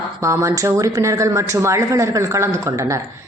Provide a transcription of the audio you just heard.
மாமன்ற உறுப்பினர்கள் மற்றும் அலுவலர்கள் கலந்து கொண்டனர்.